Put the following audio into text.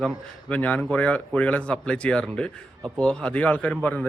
ഇപ്പം ഞാനും കുറേ കോഴികളെ സപ്ലൈ ചെയ്യാറുണ്ട്. അപ്പോൾ അധികം ആൾക്കാരും പറയുന്നത്